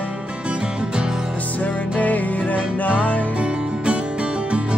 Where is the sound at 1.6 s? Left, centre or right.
Left.